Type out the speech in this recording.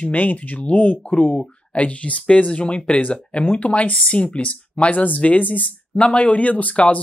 De lucro, de despesas de uma empresa. É muito mais simples, mas às vezes, na maioria dos casos,